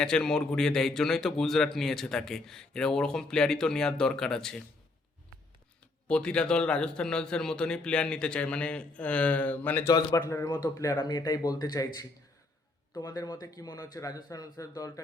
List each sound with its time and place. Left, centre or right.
0.0 s a man's voice: centre
6.1 s a man's voice: centre
10.2 s a man's voice: left
10.9 s speech: left